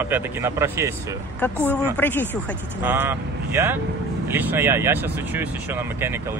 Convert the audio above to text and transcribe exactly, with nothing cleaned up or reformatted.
Опять-таки на профессию. Какую вы профессию хотите? А, я, лично я, я сейчас учусь еще на mechanical.